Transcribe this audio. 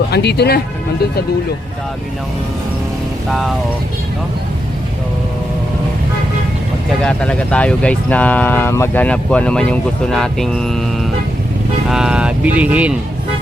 Andito na, andun sa dulo. Ang dami ng tao, no? So, magtiyaga talaga tayo guys na maghanap ko ano man yung gusto nating bilihin.